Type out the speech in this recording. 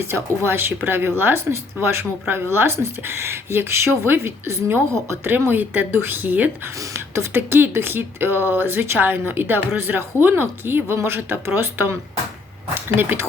У вашому праві власності, якщо ви з нього отримуєте дохід, то в такий дохід, звичайно, йде в розрахунок, і ви можете просто не підходити.